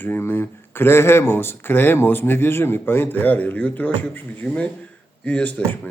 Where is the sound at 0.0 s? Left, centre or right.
Left.